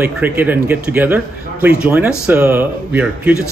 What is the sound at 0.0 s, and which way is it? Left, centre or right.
A man's voice, centre.